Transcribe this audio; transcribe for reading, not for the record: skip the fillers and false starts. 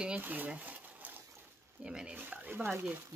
ये चीज़ है, ये मैंने निकाली बाहर।